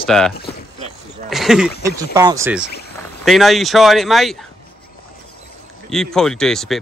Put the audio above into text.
It just bounces. Dino, you trying it, mate? You probably do this a bit.